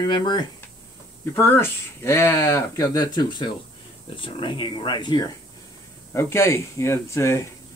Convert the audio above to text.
Remember your purse? Yeah, I've got that too still. It's ringing right here. Okay, and.